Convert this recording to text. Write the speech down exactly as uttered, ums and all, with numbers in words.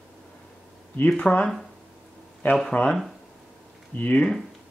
U prime, L prime, U,